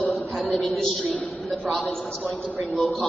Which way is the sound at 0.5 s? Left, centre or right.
Left.